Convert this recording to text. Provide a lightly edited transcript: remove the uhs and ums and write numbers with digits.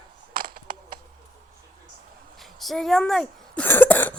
İşte yanlar.